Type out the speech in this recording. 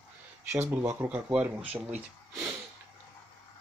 Сейчас буду вокруг аквариума все мыть.